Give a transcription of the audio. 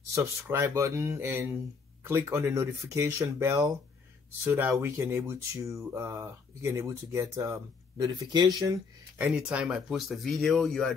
subscribe button and click on the notification bell so that we can able to get notification anytime I post a video. You are